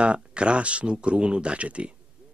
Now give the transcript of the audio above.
Krasnu krunu daće ti.